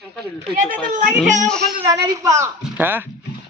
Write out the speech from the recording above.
হ্যাঁ।